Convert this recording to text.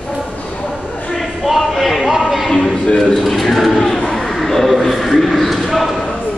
Steven says Cheers loves treats.